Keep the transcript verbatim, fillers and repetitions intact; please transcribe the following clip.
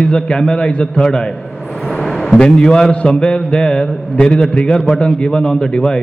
Is a camera is a third eye. When you are somewhere there, there is a trigger button given on the device.